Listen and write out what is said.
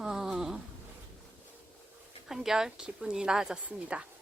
한결 기분이 나아졌습니다.